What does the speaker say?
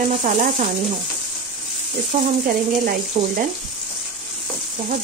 मसाला आसानी हो। इसको हम करेंगे लाइट गोल्डन। बहुत।